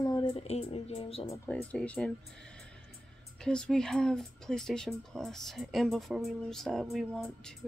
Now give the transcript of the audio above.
Downloaded 8 new games on the PlayStation because we have PlayStation Plus, and before we lose that, we want to.